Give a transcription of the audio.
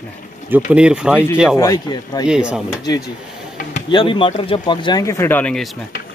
जो पनीर फ्राई किया हुआ है ये सामने। जी जी, ये अभी मटर जब पक जाएंगे फिर डालेंगे इसमें।